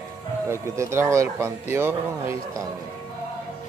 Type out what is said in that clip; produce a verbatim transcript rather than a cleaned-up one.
La que usted trajo del panteón, ahí está, mire.